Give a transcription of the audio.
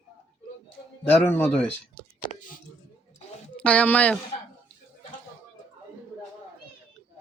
দারুণ মজা হয়েছে। আয়।